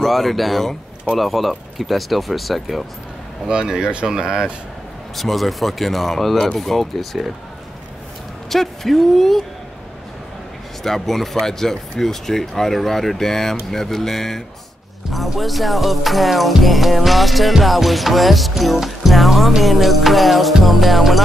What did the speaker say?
Rotterdam. Bro. Hold up, hold up. Keep that still for a sec, yo. Hold on, yeah, you gotta show him the hash. Smells like fucking Oh, let it focus here. Jet fuel. Stop Bonafide jet fuel straight out of Rotterdam, Netherlands. I was out of town, getting lost till I was rescued. Now I'm in the clouds, come down when